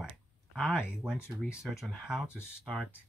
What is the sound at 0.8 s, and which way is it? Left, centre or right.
Speech, centre.